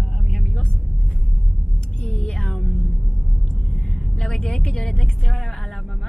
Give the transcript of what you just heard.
A mis amigos. Y la cuestión es que yo le texteo a la mamá.